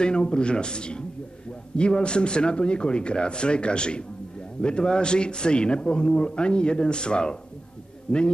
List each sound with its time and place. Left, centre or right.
0.0 s a man's voice: left